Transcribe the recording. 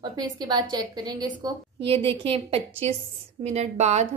और फिर इसके बाद चेक करेंगे इसको। ये देखें 25 मिनट बाद।